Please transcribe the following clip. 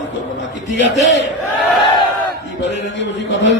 করবো না। কি ঠিক আছে? কি বলে নাকি বসে কথা?